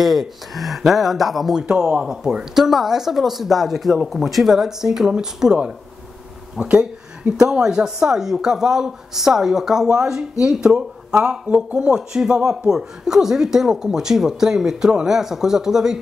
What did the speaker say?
Né, andava muito a vapor. Turma, essa velocidade aqui da locomotiva era de 100 km por hora, ok? Então aí já saiu o cavalo, saiu a carruagem e entrou a locomotiva a vapor. Inclusive tem locomotiva, trem, metrô, né? Essa coisa toda veio.